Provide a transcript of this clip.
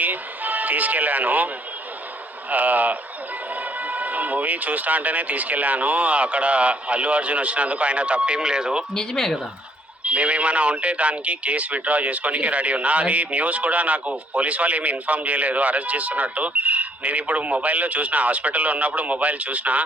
తీసుకెళ్ళాను. మూవీ చూస్తా అంటేనే తీసుకెళ్ళాను. అక్కడ అల్లు అర్జున్ వచ్చినందుకు ఆయన తప్పేం లేదు. నిజమే కదా. మేమేమైనా ఉంటే దానికి కేసు విత్డ్రా చేసుకోనికి రెడీ ఉన్నా. అది న్యూస్ కూడా నాకు పోలీస్ వాళ్ళు ఏమి ఇన్ఫార్మ్ చేయలేదు అరెస్ట్ చేస్తున్నట్టు. నేను ఇప్పుడు మొబైల్లో చూసిన, హాస్పిటల్లో ఉన్నప్పుడు మొబైల్ చూసిన.